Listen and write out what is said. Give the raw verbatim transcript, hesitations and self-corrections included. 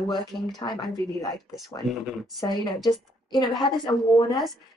Working time, I really liked this one. Mhm. So, you know, just, you know, have this awareness.